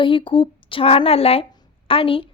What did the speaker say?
ही खूप छान आलाय आणि.